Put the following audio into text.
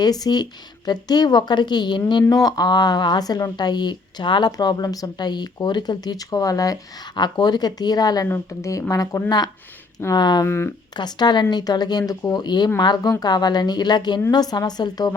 చేసి ప్రతి ఒక్కరికి ఎన్నెన్నో ఆశలు ఉంటాయి, చాలా ప్రాబ్లమ్స్ ఉంటాయి, కోరికలు తీర్చుకోవాలి, ఆ కోరిక తీరాలని ఉంటుంది. మనకున్న కష్టాలన్నీ తొలగేందుకు ఏ మార్గం కావాలని ఇలాగ ఎన్నో సమస్యలతో.